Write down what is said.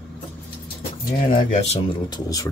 And I've got some little tools for